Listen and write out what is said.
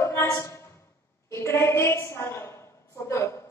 ప్లాస్ట్ ఎక్కడైతే ఫోటో.